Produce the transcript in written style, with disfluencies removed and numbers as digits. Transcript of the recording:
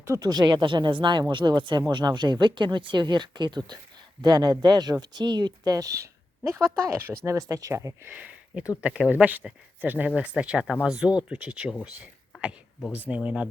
Тут уже я навіть не знаю, можливо, це можна вже і викинути ці огірки. Тут де-не-де жовтіють теж. Не вистачає щось, не вистачає. І тут таке, ось, бачите, це ж не вистачає там азоту чи чогось. Ай, Бог з ними.